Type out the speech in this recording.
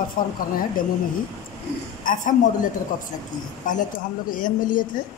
Perform करना है demo में ही। FM modulator को आप सेलेक्ट किए। पहले तो हम लोग AM में लिए थे।